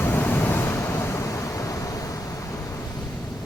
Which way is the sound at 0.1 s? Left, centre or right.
Left.